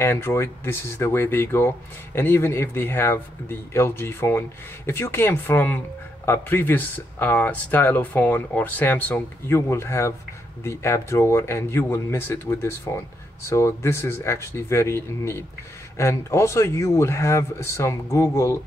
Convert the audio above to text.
Android, this is the way they go. And even if they have the LG phone, if you came from a previous Stylo phone or Samsung, you will have the app drawer and you will miss it with this phone. So this is actually very neat. And also you will have some Google.